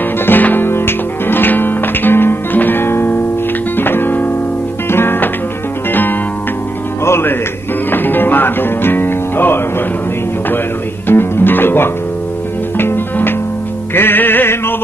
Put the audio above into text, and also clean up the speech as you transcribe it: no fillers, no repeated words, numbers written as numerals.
Ole, mano. Oh, bueno, niño, bueno, hijo. Juan. Que no.